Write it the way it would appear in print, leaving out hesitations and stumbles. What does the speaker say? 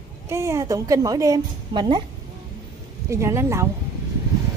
Cái tụng kinh mỗi đêm mình á thì nhờ lên lầu.